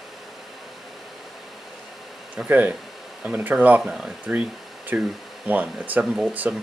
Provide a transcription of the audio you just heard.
Okay, I'm going to turn it off now in 3, 2, 1 at 7 volts, 7.